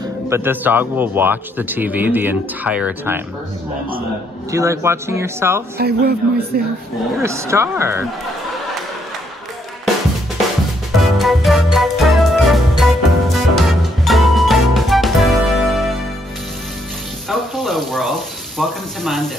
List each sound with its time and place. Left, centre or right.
0.3 s speech: centre
4.5 s speech: centre
5.8 s a man's voice: right
7.2 s speech: centre
11.1 s music: centre
17.3 s water: centre
18.6 s speech: centre